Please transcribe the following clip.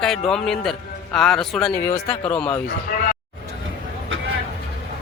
ડોમની અંદર આ રસોડાની વ્યવસ્થા કરવામાં આવી છે.